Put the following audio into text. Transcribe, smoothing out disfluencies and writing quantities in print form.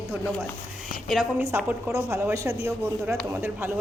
ধন্যবাদ। এরকমই সাপোর্ট করো, ভালোবাসা দিও বন্ধুরা, তোমাদের ভালোবাসা।